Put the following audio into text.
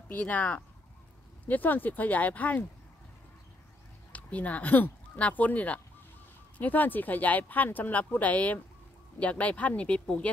ปีหน้ายายทอนสิขยายพันธุ์ ปีหน้า หน้าฝนนี่ล่ะ ยายทอนสิขยายพันธุ์ สำหรับผู้ใดอยากได้พันธุ์นี่ไปปลูก ยาย